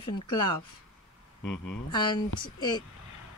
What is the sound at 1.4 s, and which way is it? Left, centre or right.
Speech, left.